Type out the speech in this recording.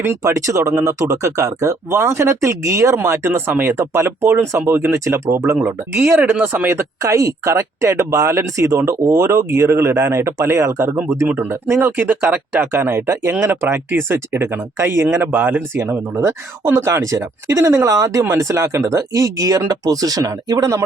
Driving പഠിച്ചു തുടങ്ങുന്ന തുടക്കക്കാർക്ക് വാഹനത്തിൽ ഗിയർ മാറ്റുന്ന സമയത്ത് പലപ്പോഴും സംഭവിക്കുന്ന ചില പ്രോബ്ലങ്ങളുണ്ട്. ഗിയർ ഇടുന്ന സമയത്ത് കൈ കറക്റ്റായിട്ട് ബാലൻസ് ചെയ്തുകൊണ്ട് ഓരോ ഗിയറുകൾ ഇടാനായിട്ട് പല ആൾക്കാർക്കും ബുദ്ധിമുട്ടുണ്ട്. നിങ്ങൾക്കിത് കറക്റ്റ് ആക്കാനായിട്ട് എങ്ങനെ പ്രാക്ടീസ് എടുക്കണം, കൈ എങ്ങനെ ബാലൻസ് ചെയ്യണം എന്നുള്ളത് ഒന്ന് കാണിച്ചു തരാം. ഇതിന് നിങ്ങൾ ആദ്യം മനസ്സിലാക്കേണ്ടത് ഈ ഗിയറിന്റെ പൊസിഷനാണ്. ഇവിടെ നമ്മൾ